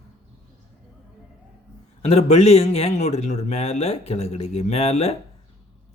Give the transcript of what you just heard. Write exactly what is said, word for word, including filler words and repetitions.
ಅಂದ್ರೆ ಬಳ್ಳಿ ಹೆಂಗೆ ಹೆಂಗೆ ನೋಡ್ರಿ, ಇಲ್ಲಿ ನೋಡ್ರಿ, ಮ್ಯಾಲೆ ಕೆಳಗಡೆಗೆ, ಮ್ಯಾಲೆ.